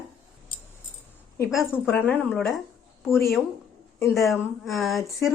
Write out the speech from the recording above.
இப்போ சூப்பரான நம்மளோட பூரியும் இந்த சிறு